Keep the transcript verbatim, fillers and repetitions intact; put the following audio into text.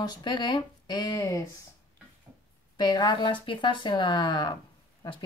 Pegue es pegar las piezas en la, las